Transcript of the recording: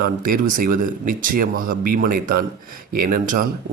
நான் தேர்வு செய்வது நிச்சயமாக பீமனைத்தான். ஏனென்றால்